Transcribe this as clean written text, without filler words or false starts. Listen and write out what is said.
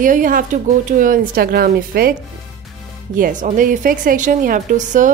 Here you have to go to your Instagram effect. Yes, on the effect section you have to search.